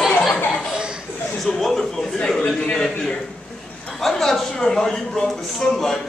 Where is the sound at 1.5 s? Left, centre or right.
Centre.